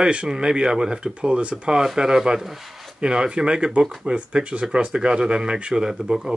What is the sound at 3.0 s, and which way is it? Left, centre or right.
Speech, centre.